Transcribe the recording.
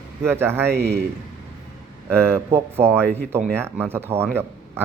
เพื่อจะให้ พวกฟอยล์ที่ตรงเนี้ยมันสะท้อนกับ